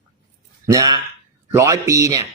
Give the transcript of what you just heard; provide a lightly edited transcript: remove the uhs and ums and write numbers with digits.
นะ100 ปีเนี่ย